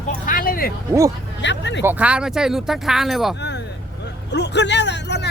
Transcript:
เกาะคานเลยนี่ อู้ ยับนั่นนี่ เกาะคานไม่ใช่หลุดทั้งคานเลยบ่ ลุกขึ้นแล้วล่ะรถน่ะ